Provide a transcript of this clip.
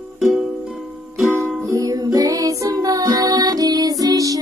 You made some bad decisions.